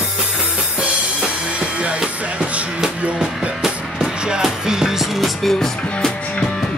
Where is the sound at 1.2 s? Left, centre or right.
Right.